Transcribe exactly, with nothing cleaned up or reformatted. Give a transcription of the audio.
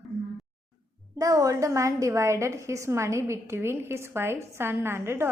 The old man divided his money between his wife, son and daughter.